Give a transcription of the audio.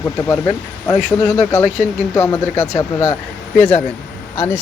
করতে পারবেন। অনেক সুন্দর সুন্দর কালেকশন কিন্তু আমাদের কাছে আপনারা পেয়ে যাবেন। আনিস।